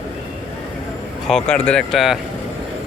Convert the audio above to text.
হকারদের একটা।